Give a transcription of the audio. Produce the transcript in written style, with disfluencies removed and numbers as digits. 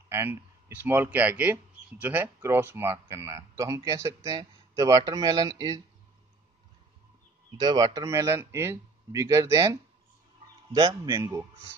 And small के आगे जो है क्रॉस मार्क करना है। तो हम कह सकते हैं the watermelon is bigger than the mango.